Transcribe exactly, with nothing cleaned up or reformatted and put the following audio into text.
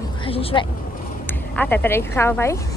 A gente vai... Ah, pera, peraí que o carro vai.